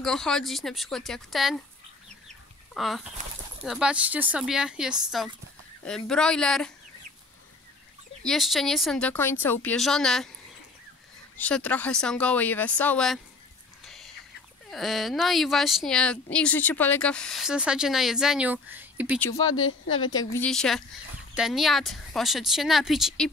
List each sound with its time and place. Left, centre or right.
0.0 s speech: centre
2.2 s chicken: centre
3.6 s speech: centre
8.2 s speech: centre
11.3 s speech: centre
13.8 s whispering: centre
14.7 s speech: centre
19.4 s speech: left
20.0 s speech: centre